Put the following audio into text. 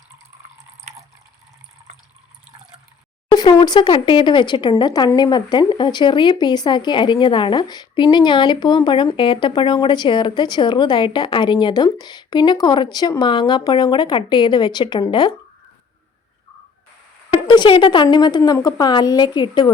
Fruits cut ചെയ്ത് വെച്ചിട്ടുണ്ട്. തണ്ണിമത്തൻ ചെറിയ പീസാക്കി അരിഞ്ഞതാണ്. പിന്നെ ഞാലിപ്പൂവൻ പഴം ഏത്തപ്പഴവും കൂടെ ചേർത്ത് ചെറുതായിട്ട് അരിഞ്ഞതും പിന്നെ കുറച്ച് മാങ്ങാപ്പഴവും കൂടെ കട്ട് ചെയ്ത് വെച്ചിട്ടുണ്ട്. കട്ട് ചെയ്ത തണ്ണിമത്തൻ നമുക്ക് പാലിലേക്ക് ഇട്ട്.